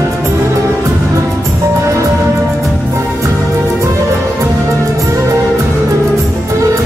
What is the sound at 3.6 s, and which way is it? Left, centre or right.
Music, right.